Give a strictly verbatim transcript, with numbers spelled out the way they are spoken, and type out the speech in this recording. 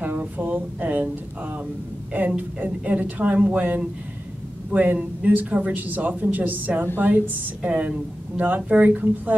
Powerful, and um, and, and at a time when when news coverage is often just sound bites and not very complex.